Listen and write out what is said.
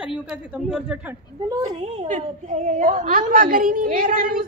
यूं कहते तुम देवर जेठानी। ब्लू नहीं, एक्वा ग्रीन ही मेरा।